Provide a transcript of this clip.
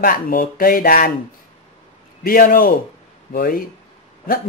Bạn một cây đàn piano với rất.